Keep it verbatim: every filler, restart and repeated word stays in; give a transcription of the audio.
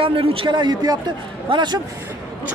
Ruchkalar yetyapti. Mana shu.